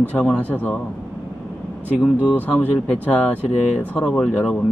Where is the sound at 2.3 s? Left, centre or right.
Left.